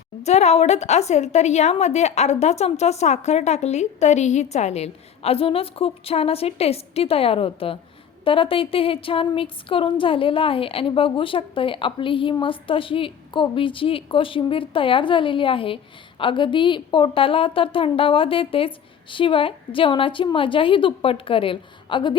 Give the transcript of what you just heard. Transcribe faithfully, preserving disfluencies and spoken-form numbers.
जर आवडत असेल तर यामध्ये अर्धा चमचा साखर टाकली तरीही चालेल, अजूनच खूप छान असे टेस्टी तयार होतं. तर आता इथे हे छान मिक्स करून झालेलं आहे आणि बघू शकतोय आपली ही मस्त अशी कोबीची कोशिंबीर तयार झालेली आहे. अगदी पोटाला तर थंडावा देतेच, शिवाय जेवणाची मजाही दुप्पट करेल. अगदी.